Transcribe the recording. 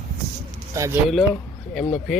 આ જોઈ લો એમનો.